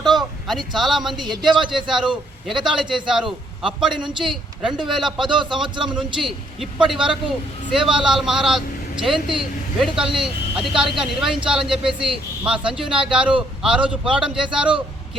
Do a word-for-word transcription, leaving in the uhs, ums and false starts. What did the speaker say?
అని చాలామంది ఎద్దేవా చేశారు, ఎగతాళి చేశారు. అప్పటి నుంచి రెండు వేల పదో సంవత్సరం నుంచి ఇప్పటి వరకు సేవాలాల్ మహారాజ్ జయంతి వేడుకల్ని అధికారికంగా నిర్వహించాలని చెప్పేసి మా సంజీవ్ నాయక్ గారు ఆ రోజు పోరాటం చేశారు.